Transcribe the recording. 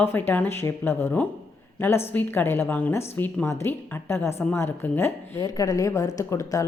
பர்ஃபெக்டான ஷேப்பில் வரும். நல்லா ஸ்வீட் கடையில் வாங்கின ஸ்வீட் மாதிரி அட்டகாசமாக இருக்குங்க. வேர்க்கடலையே வறுத்து கொடுத்தாலும்.